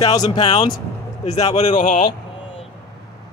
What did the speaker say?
Thousand pounds? Is that what it'll haul?